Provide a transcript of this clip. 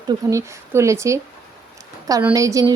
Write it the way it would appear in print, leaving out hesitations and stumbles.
একটুখানি তুলেছি, কারণ এই জিনিস।